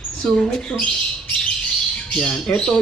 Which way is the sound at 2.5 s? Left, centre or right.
Left.